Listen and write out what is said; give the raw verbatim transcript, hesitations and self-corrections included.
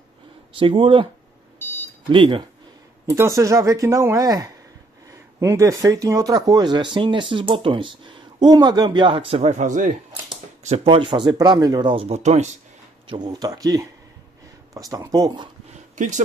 Segura, liga. Então você já vê que não é um defeito em outra coisa, é sim nesses botões. Uma gambiarra que você vai fazer, que você pode fazer para melhorar os botões, deixa eu voltar aqui, afastar um pouco. O que que você